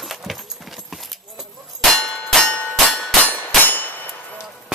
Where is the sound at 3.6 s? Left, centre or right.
Left.